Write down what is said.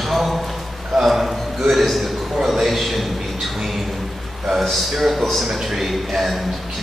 How good is the correlation between spherical symmetry and